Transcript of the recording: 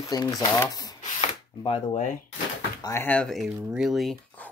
Things off. And by the way, I have a really